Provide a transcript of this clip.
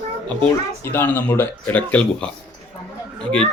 അപ്പോൾ ഇതാണ് നമ്മുടെ എടക്കൽ ഗുഹ. ഈ ഗേറ്റ്.